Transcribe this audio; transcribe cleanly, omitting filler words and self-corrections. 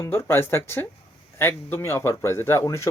সুন্দর প্রাইস থাকছে, একদমই অফার প্রাইস। এটা 1900।